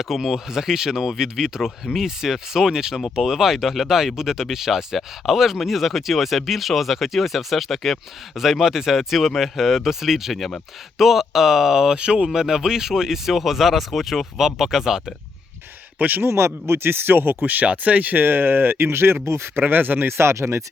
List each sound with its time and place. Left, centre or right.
0.0 s speech: centre
11.9 s speech: right
12.3 s speech: centre
16.0 s speech: right
16.2 s speech: right
17.4 s speech: right
19.6 s speech: right
20.1 s speech: right